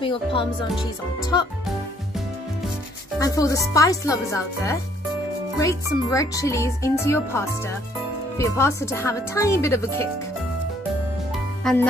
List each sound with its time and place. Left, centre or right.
0.0 s speech: centre
3.2 s speech: centre
5.9 s speech: centre
11.6 s music: centre